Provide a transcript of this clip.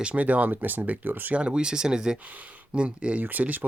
Devam etmesini bekliyoruz. Yani bu hisse senedinin yükseliş